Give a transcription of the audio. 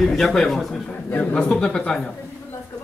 Дякуємо. Наступне питання.